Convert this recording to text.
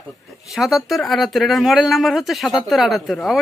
7778। এটার model number হচ্ছে 7778।